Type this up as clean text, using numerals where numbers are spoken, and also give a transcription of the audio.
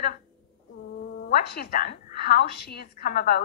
Of what she's done, how she's come about.